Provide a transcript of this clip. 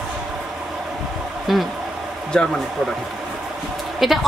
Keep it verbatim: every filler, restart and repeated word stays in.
হুম, Germany product এটা।